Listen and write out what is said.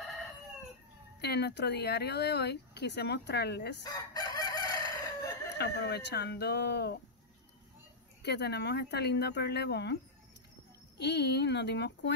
En nuestro diario de hoy quise mostrarles, aprovechando que tenemos esta linda Perlebón, y nos dimos cuenta.